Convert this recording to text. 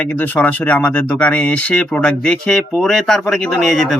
কিন্তু সরাসরি আমাদের দোকানে এসে প্রোডাক্ট দেখে পরে তারপরে কিন্তু নিয়ে যেতে।